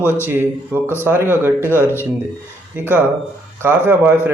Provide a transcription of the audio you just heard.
వచ్చి ఒక్కసారిగా గట్టిగా అరిచింది. ఇక కావ్య బాయ్ ఫ్రెండ్.